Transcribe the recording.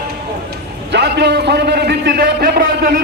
জাতীয় সনদের ভিত্তিতে ফেব্রুয়ারিতে।